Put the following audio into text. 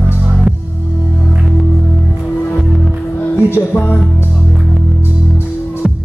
Eat Japan.